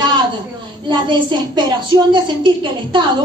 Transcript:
La desesperación de sentir que el Estado